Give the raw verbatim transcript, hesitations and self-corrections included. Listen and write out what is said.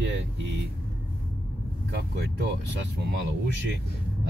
I kako je to, sad smo malo uži.